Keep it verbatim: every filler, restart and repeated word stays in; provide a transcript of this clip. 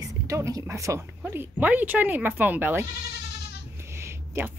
Don't eat my phone. What are you, why are you trying to eat my phone, Belly? Yeah.